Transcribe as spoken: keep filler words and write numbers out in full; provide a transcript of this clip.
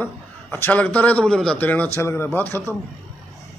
अच्छा लगता रहे तो मुझे बताते रहना अच्छा लग रहा है, बात खत्म।